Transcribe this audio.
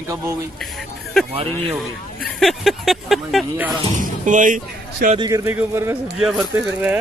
कब हो गई? हमारी नहीं होगी, समझ नहीं आ रहा। भाई शादी करने के ऊपर में सब्जियां भरते फिर रहे हैं।